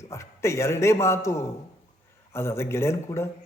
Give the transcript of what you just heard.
ಅಷ್ಟೇ, ಎರಡೇ ಮಾತು. ಅದು ಗೆಳೆಯನು ಕೂಡ.